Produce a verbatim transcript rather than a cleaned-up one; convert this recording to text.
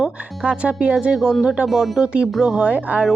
কাঁচা পেঁয়াজের গন্ধটা বড্ড তীব্র হয় আর।